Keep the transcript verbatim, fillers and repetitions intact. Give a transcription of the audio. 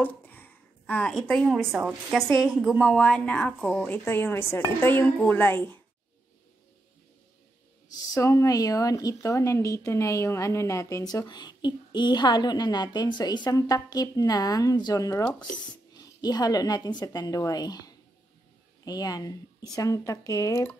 Uh, ito yung result. Kasi gumawa na ako. Ito yung result. Ito yung kulay. So, ngayon, ito, nandito na yung ano natin. So, ihalo na natin. So, isang takip ng Zonrox. Ihalo natin sa Tanduay. Ayan. Isang takip.